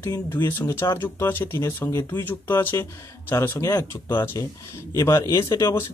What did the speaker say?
3, 2-এর সঙ্গে 4 যুক্ত আছে, 3-এর সঙ্গে 2 যুক্ত আছে, 4-এর সঙ্গে 1 যুক্ত আছে। এবার এ সেটে অবস্থিত।